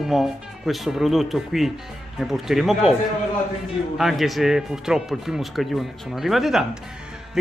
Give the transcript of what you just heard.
Questo prodotto qui ne porteremo poco, anche se purtroppo il primo scaglione sono arrivate tante.